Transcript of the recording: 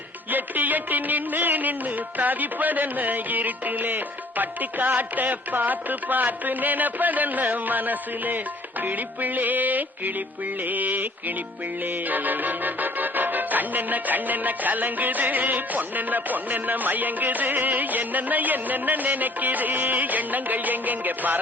எட்டி எட்டி நின்னு நின்னு தவிப்பதென்ன இருட்டிலே, பட்டி காட்ட பார்த்து பார்த்து நினைப்பதென்ன மனசுலே. கிளிப்பிள்ளே கிளிப்பிள்ளே கிளிப்பிள்ளே, கண்ணென்ன கண்ணென்ன கலங்குது, பொண்ணென்ன பொண்ணென்ன மயங்குது, என்னென்ன என்னென்ன நினைக்குது, எண்ணங்கள் எங்கெங்க.